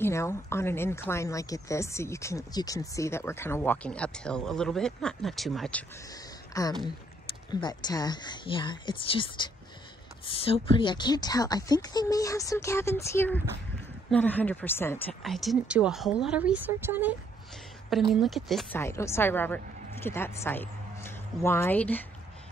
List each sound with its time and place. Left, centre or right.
0.0 s a woman's voice: centre